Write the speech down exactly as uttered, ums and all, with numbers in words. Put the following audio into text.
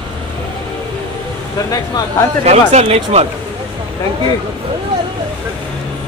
Sir next mark. Khan sir Shahrukh sir next mark. Thank you.